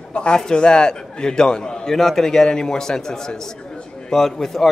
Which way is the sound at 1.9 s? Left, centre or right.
Centre.